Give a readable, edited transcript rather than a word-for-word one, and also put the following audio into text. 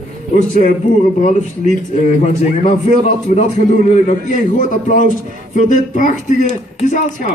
Ós boerebrullofsleed gaon zinge. Mer veurdat we dat gaon doon, wil ik nog ein groot applaus veur dit prachtige gezelsjap.